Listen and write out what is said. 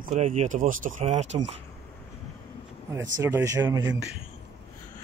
Akkor egy ilyet a Vostokra jártunk, majd egyszer oda is elmegyünk.